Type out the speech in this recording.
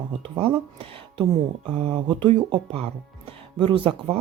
Готувала, тому готую опару. Беру закваску.